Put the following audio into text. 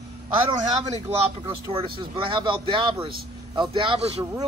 I don't have any Galapagos tortoises, but I have Aldabras. Aldabras are really